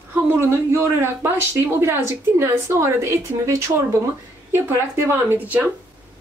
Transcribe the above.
Hamurunu yoğurarak başlayayım. O birazcık dinlensin. O arada etimi ve çorbamı yaparak devam edeceğim.